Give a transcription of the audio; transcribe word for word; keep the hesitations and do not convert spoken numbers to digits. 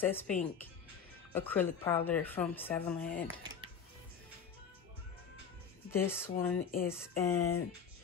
Says pink acrylic powder from Saviland. This one is in